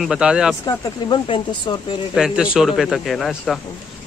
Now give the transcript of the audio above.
बता दें आप। इसका तकरीबन 3500 रुपये रेट। 3500 रुपये तक है ना इसका।